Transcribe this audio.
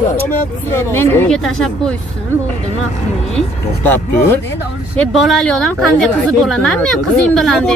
Men uyga tashlab qo'yishsin, bo'ldi, nima qilmang. To'xtab tur. Bolali odam qanday qizi bo'laman men qizing bilan.